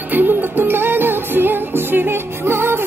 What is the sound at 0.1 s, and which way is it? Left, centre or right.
Music, right.